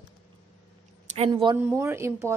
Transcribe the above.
And one more important